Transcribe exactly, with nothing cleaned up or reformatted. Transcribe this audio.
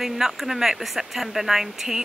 Not gonna make the September nineteenth.